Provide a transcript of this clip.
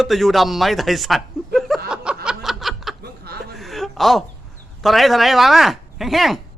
ตยูดำไมค์ไทสัน เอาเท่าไหร่เท่าไหร่วางมาแห้งๆ